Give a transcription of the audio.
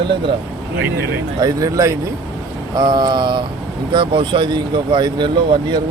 5 నెలలు అయింది. ఇంకా బహుశా ఇది ఇంకొక 5 నెలల్లో 1 ఇయర్.